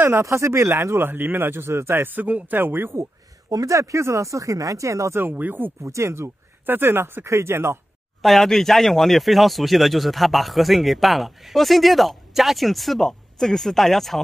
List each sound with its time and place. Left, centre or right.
0.2 s speech: right
2.1 s speech: right
3.0 s speech: right
5.3 s speech: right
5.9 s speech: right
6.6 s speech: right
8.2 s speech: centre